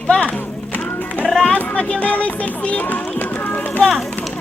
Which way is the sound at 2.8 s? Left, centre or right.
Left.